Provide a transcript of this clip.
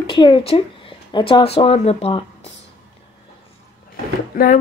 Character that's also on the box. Now.